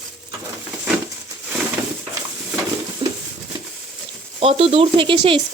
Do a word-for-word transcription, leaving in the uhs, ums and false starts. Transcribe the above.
অত দূর থেকে সে।